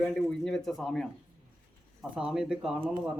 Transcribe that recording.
വേണ്ടി ഒഴിഞ്ഞു വെച്ച സ്വാമിയാണ്. ആ സ്വാമി ഇത് കാണണമെന്ന് പറഞ്ഞു.